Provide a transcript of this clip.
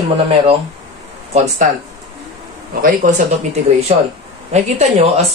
Mo na merong constant. Okay, constant of integration. Makikita nyo, as